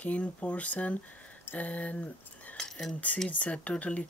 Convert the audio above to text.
Skin portion and seeds are totally.